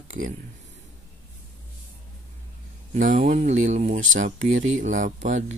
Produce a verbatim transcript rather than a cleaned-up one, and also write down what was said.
Naon lil musafiri lapad.